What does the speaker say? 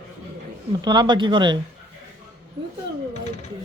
তোমার আব্বা কি করে?